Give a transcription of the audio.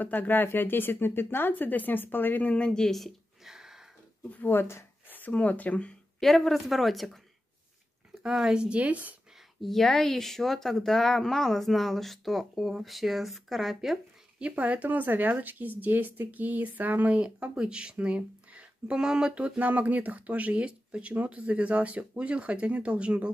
Фотография 10 на 15 до 7,5 на 10. Вот, смотрим. Первый разворотик. Здесь я еще тогда мало знала, что о вообще скрапе, и поэтому завязочки здесь такие самые обычные. По-моему, тут на магнитах тоже есть. Почему-то завязался узел, хотя не должен был.